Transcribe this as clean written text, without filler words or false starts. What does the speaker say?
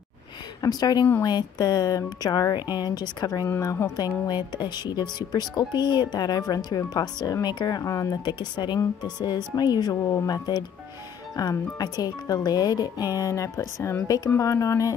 I'm starting with the jar and just covering the whole thing with a sheet of Super Sculpey that I've run through a pasta maker on the thickest setting. This is my usual method. I take the lid and I put some Bake and Bond on it.